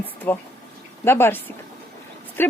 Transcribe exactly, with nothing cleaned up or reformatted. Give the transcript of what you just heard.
Да, Барсик?